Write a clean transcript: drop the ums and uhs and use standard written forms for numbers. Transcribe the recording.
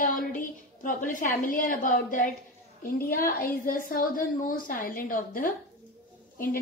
Already properly familiar about that. India is the southernmost island of the Indian.